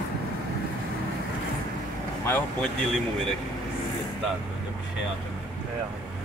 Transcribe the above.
A maior ponte de Limoeiro aqui. Você tá doido, a bicha é alta mesmo. É.